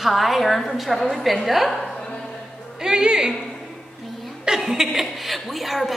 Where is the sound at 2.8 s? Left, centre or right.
Centre.